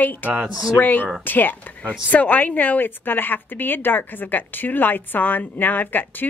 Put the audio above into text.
That's great tip. So I know it's going to have to be a dark because I've got two lights on. Now I've got two